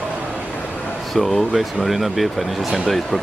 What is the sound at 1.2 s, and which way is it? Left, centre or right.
Speech, centre.